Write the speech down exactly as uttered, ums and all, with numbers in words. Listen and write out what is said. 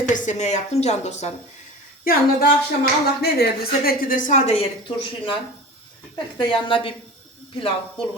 Nefes yemeği yaptım can dostlarım. Yanına da akşama Allah ne verdiyse belki de sade yerik turşuyla. Belki de yanına bir pilav, bulgur.